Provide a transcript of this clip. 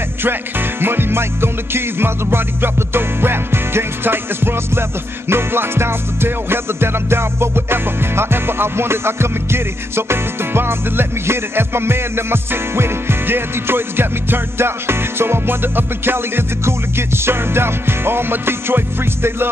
Track. Money Mike on the keys, Maserati drop a dope rap. Game's tight as run leather. No blocks down to tell Heather that I'm down for whatever. However I want it, I come and get it. So if it's the bomb, then let me hit it. Ask my man, am I sick with it? Yeah, Detroit has got me turned out. So I wonder up in Cali, is it cool to get churned out? All my Detroit freaks, they love.